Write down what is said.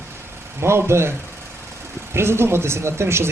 Мав би призадуматися над тим, що.